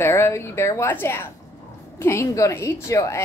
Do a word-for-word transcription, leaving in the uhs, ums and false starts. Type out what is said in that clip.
Pharaoh, you better watch out. Kane gonna eat your ass.